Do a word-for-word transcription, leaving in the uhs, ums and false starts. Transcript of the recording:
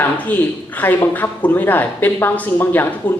ที่ใครบังคับคุณไม่ได้ เป็นบางสิ่งบางอย่างที่คุณ